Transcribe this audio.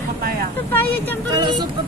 Pepaya. Pepaya campur mie. Kalau sup.